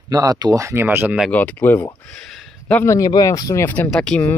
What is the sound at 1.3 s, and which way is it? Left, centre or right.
Speech, left.